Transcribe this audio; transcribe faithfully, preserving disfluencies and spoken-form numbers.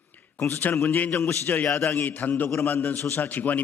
공수처는 문재인 정부 시절 야당이 단독으로 만든 수사기관입니다.